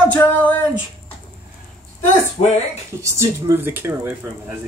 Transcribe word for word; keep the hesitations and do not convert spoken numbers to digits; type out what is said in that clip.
Challenge! This week! You should move the camera away from it as